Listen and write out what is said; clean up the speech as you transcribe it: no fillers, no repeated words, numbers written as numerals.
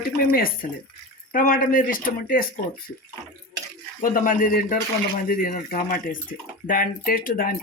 మేము వేస్తలేము. టమాటా మీరు ఇష్టం ఉంటే వేసుకోవచ్చు. కొంతమంది తింటారు, కొంతమంది తినరు. టమాటా వేస్తే దాని టేస్ట్ దానికి.